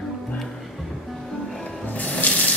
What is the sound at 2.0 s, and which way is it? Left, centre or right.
Sink, left.